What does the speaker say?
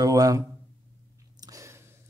So.